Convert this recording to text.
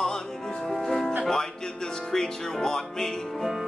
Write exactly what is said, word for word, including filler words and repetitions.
Why did this creature want me?